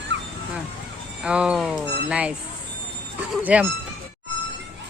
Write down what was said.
Oh, nice jump.